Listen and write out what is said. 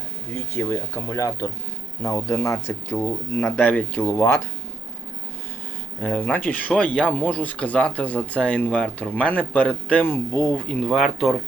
Літієвий акумулятор на 11 кіло, на 9 кВт. Значить, що я можу сказати за цей інвертор? У мене перед тим був інвертор.